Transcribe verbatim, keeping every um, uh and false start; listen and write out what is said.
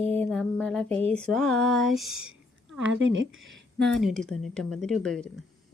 നമ്മളെ face wash, അതിന് നാനൂറ്റി തൊണ്ണൂറ്റൊമ്പത് രൂപ വരുന്നു.